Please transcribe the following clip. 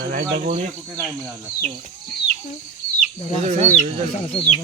Light दाखवली. कुठे नाही मिळालं.